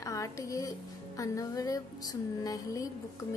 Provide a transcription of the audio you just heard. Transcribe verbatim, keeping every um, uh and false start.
Art ये Anwar सुनहली book में।